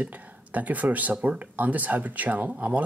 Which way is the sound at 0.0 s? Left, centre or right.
Right.